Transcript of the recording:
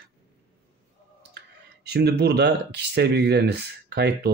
Şimdi burada kişisel bilgileriniz kayıtlı.